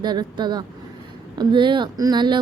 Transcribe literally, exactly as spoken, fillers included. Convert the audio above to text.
ചെയ്തെടുത്തതാണ്. അത് നല്ല.